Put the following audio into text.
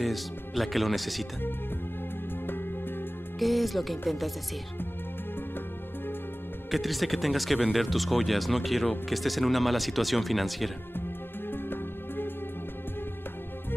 Es la que lo necesita. ¿Qué es lo que intentas decir? Qué triste que tengas que vender tus joyas. No quiero que estés en una mala situación financiera.